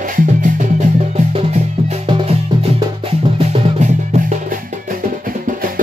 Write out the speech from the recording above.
(no speech)